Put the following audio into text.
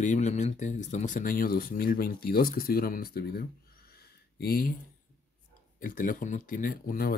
Increíblemente, estamos en año 2022 que estoy grabando este video y el teléfono tiene una